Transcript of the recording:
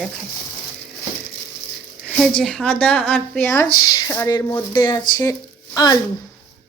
দেখাই। এই যে আদা আর পেঁয়াজ, আর এর মধ্যে আছে আলু।